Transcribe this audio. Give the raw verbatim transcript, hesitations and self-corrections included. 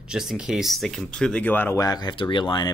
just in case they completely go out of whack. I have to realign it.